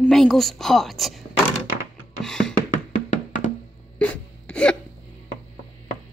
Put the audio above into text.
Mangle's heart.